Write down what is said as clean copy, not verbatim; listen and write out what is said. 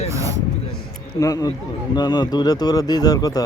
না না না, দুইটা তো ওরা দিয়ে যাওয়ার কথা।